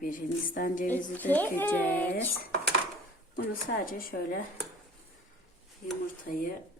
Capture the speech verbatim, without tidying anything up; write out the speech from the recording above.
Bir Hindistan cevizi İki, dökeceğiz. Bunu sadece şöyle yumurtayı.